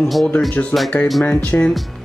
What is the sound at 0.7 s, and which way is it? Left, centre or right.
Speech, left.